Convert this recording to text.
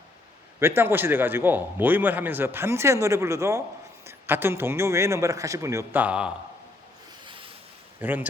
외딴 곳이 돼가지고 모임을 하면서 밤새 노래 불러도 같은 동료 외에는 뭐라 하실 분이 없다. 이런.